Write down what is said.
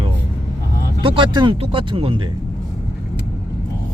아, 똑같은 건데.